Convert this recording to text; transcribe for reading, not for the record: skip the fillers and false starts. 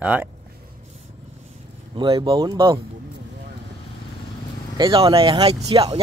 Đấy. 14 bông. Cái giò này 2 triệu nhá.